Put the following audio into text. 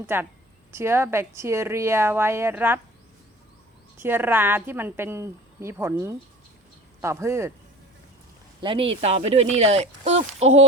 จัดเชื้อแบคทีเรียไวรัส เชื้อราที่มันเป็นมีผล ต่อพืช และนี่ต่อไปด้วยนี่เลยอึ๊บโอ้โห